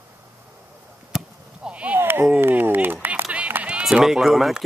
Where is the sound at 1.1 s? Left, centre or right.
Centre.